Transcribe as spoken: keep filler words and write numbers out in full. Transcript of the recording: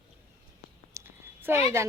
So ఇది.